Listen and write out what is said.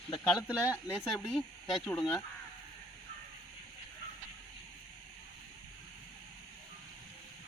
இந்த கழுத்தில் லேசாக இப்படி தேய்ச்சி விடுங்க.